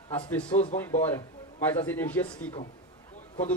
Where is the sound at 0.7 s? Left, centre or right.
Centre.